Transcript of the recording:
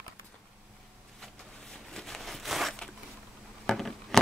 (no speech)